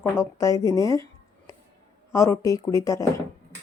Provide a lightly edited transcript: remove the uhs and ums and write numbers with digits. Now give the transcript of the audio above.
ಹೋಗ್ತಾ ಇದ್ದೀನಿ. ಅವರು ಟೀ ಕುಡಿತಾರೆ.